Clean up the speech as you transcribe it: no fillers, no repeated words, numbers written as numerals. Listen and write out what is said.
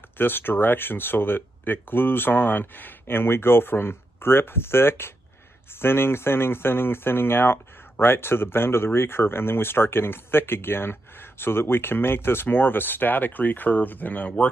This direction so that it glues on, and we go from grip thick, thinning, thinning, thinning, thinning out right to the bend of the recurve, and then we start getting thick again so that we can make this more of a static recurve than a